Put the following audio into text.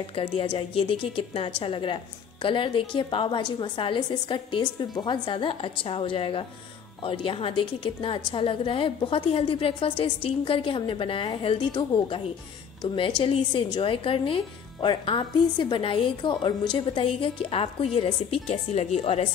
कर दिया जाए। ये देखिए कितना अच्छा लग रहा है, कलर देखिए, पाव भाजी मसाले से इसका टेस्ट भी बहुत ज़्यादा अच्छा हो जाएगा। और यहाँ देखिए कितना अच्छा लग रहा है, बहुत ही हेल्दी ब्रेकफास्ट है, स्टीम करके हमने बनाया है, हेल्दी तो होगा ही। तो मैं चली इसे एंजॉय करने, और आप भी इसे बनाइएगा और मुझे बताइएगा कि आपको ये रेसिपी कैसी लगी। और